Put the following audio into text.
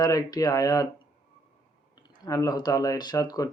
একটি আয়াত আল্লাহ তাআলা ইরশাদ।